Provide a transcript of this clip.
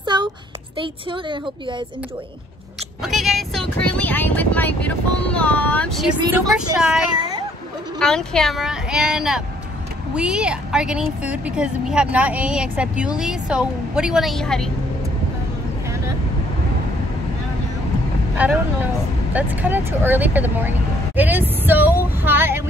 So stay tuned and I hope you guys enjoy. Okay guys, so currently I am with my beautiful mom. She's super shy on camera, and we are getting food because we have not ate except Yuli. So what do you want to eat, Heidi? Panda. I don't know. That's kind of too early for the morning. It is so hot and